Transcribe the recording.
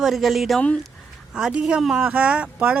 அவர்களிடம் அதிகமாக.